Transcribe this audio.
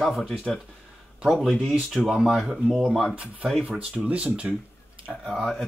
Is that probably these two are my favorites to listen to. At